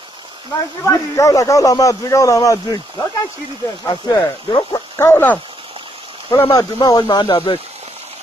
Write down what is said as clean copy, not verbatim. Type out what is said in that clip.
Drink, kaula, kaula ma drink, kaula ma drink. No can see the I swear, they don't kaula. Kaula ma drink, ma wash my hand, abeg.